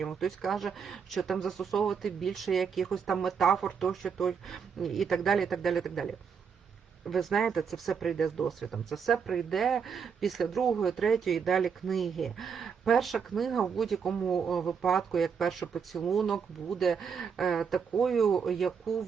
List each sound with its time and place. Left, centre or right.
0.0 s speech: centre